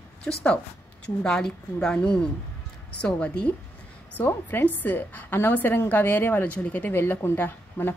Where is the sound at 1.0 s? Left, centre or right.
Centre.